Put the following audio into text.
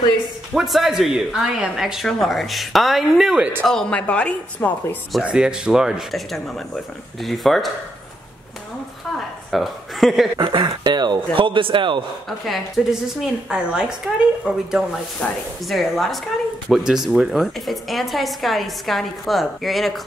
Please. What size are you? I am extra large. I knew it! Oh, my body? Small, please. What's the extra large? I thought you were talking about my boyfriend. Did you fart? No, it's hot. Oh. L. Hold this L. Okay. So does this mean I like Scotty or we don't like Scotty? Is there a lot of Scotty? What? If it's anti-Scotty, Scotty Club, you're in a